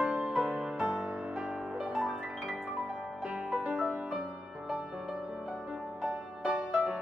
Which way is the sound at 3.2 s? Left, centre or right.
Centre.